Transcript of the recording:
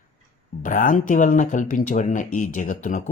భ్రాంతి వలన కల్పించబడిన ఈ జగత్తునకు.